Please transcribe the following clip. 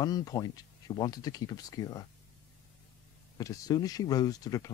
One point she wanted to keep obscure. But as soon as she rose to reply.